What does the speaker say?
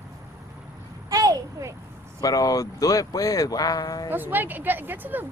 Hey, wait. Pero do it, pues. Why? Josue, get to the.